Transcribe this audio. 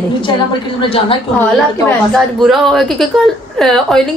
Channel पर तुमने जाना क्यों? हाल आपकी बहन का आज बुरा हुआ है क्योंकि कल ऑयलिंग।